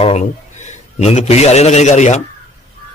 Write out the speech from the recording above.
ആളാണ്. നിങ്ങൾക്ക് പിഴി അറിയുന്നൊക്കെ എനിക്കറിയാം.